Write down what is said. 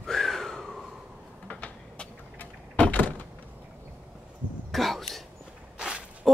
Koud.